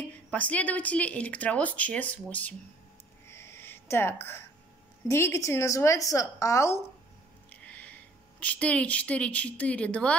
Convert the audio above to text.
Последователи электровоз ЧС-8. Так, двигатель называется АЛ 4442.